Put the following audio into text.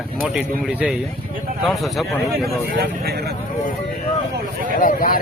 મોટી ડુંગળી છે એ 356 રૂપિયા ભાવ છે.